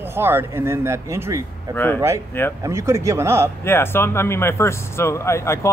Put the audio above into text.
Hard, and then that injury occurred, right? Yep. I mean, you could have given up. Yeah. So I mean, my first, so I qualified.